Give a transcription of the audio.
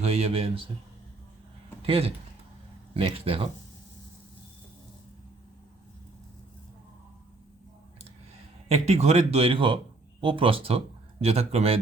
হয়ে যাবে অ্যান্সার। ঠিক আছে, নেক্সট দেখো, একটি ঘরের দৈর্ঘ্য ও প্রস্থ যথাক্রমে